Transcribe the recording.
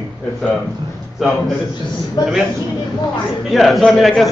It's so I mean, But you did more. Yeah. So I mean, I guess.